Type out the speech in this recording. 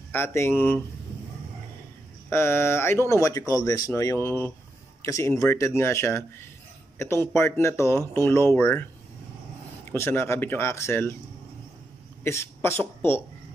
Ating I don't know what you call this, no? Yung kasi inverted nga siya. Itong part na to, itong lower, kung saan nakabit yung axle, is pasok po.